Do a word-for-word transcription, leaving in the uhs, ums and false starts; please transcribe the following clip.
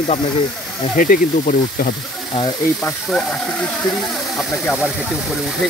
কিন্তু আপনাকে হেঁটে কিন্তু উপরে উঠতে হবে। আর এই পাঁচশো আশিটি সিঁড়ি আপনাকে আবার হেঁটে উপরে উঠে।